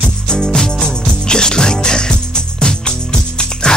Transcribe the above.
Just like that.